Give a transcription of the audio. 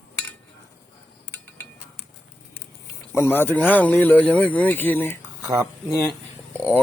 มันมาถึงห้างนี้เลยใช่ไหมพี่ไม่คีนี่ ครับเนี่ย อ๋อ